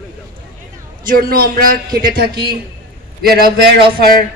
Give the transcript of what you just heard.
জন্য আমরা খেটে থাকি। We are aware of our